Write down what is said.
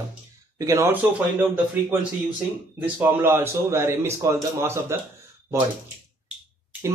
You can also find out the frequency using this formula also, where m is called the mass of the body. In